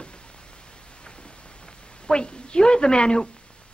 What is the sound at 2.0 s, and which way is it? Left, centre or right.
A woman's voice, left.